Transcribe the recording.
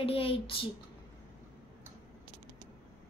Ready ஆயிடுச்சு.